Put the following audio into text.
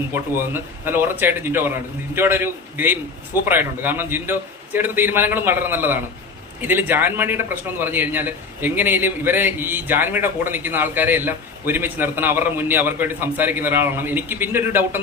മുമ്പോട്ട് പോകുമെന്ന് നല്ല ഉറച്ചായിട്ട് ജിൻഡോ പറഞ്ഞിട്ടുണ്ട്. ജിന്റോയുടെ ഒരു ഗെയിം സൂപ്പറായിട്ടുണ്ട്. കാരണം ജിൻഡോ എടുത്ത തീരുമാനങ്ങളും വളരെ നല്ലതാണ്. ഇതിൽ ജാൻമണിയുടെ പ്രശ്നം എന്ന് പറഞ്ഞു കഴിഞ്ഞാൽ എങ്ങനെയും ഇവരെ ഈ ജാൻമണിയുടെ കൂടെ നിൽക്കുന്ന ആൾക്കാരെ എല്ലാം ഒരുമിച്ച് നിർത്തണം, അവരുടെ മുന്നേ അവർക്ക് വേണ്ടി സംസാരിക്കുന്ന ഒരാളാണ്. എനിക്ക് പിന്നെ ഒരു ഡൗട്ട്.